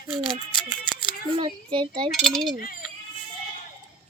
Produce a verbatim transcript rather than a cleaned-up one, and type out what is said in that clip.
মনে হচ্ছে মনে হচ্ছে তাই পুরি হবে।